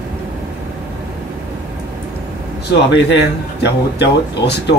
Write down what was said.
所以話俾你聽，有我識咗。